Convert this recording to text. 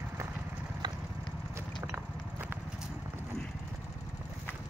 (no speech)